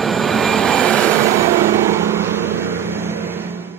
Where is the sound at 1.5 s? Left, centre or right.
Right.